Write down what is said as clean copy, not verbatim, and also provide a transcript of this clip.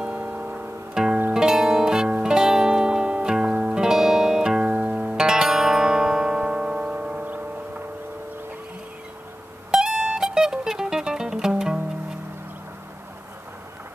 (no speech)